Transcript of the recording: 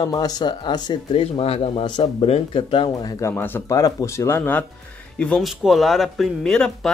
Argamassa AC3, uma argamassa branca, tá? Uma argamassa para porcelanato. E vamos colar a primeira parte.